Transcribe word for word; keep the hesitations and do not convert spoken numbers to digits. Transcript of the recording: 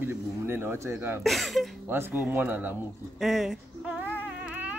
Libumu nde naotiaki kaka wana sikoyo mwana alamuki. Eh.